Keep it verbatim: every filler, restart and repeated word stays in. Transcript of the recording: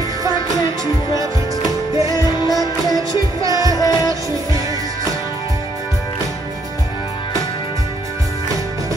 If I catch rabbits, then I catch fascists.